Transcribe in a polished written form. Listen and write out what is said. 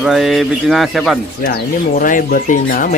Murai betina siapan? Ya, ini murai betina.